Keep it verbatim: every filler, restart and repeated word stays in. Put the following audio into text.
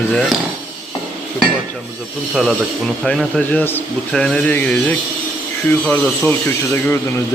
Şu parçamızı puntaladık. Bunu kaynatacağız. Bu T nereye girecek? Şu yukarıda sol köşede gördüğünüz.